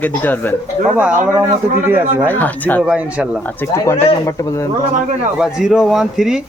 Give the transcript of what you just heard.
দিতে পারবেন? বাবা, আল্লাহর রহমতে দিতে আছি ভাই, দিব ভাই ইনশাল্লাহ। আচ্ছা, একটু কন্ট্যাক্ট নাম্বারটা বলে দেন তো। বাবা, 013।